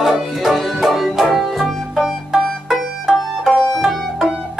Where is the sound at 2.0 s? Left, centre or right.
Centre.